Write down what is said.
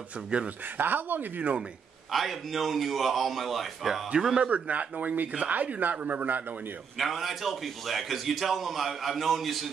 Some good ones. Now, how long have you known me? I have known you all my life. Yeah. Do you remember not knowing me? Because No. I do not remember not knowing you. Now, and I tell people that, because you tell them I've known you since